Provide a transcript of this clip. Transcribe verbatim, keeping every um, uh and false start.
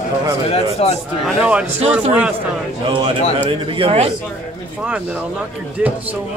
So that starts three. I know, I destroyed him last time. No, I never had any to begin All right. with. Fine, then I'll knock your dick so hard.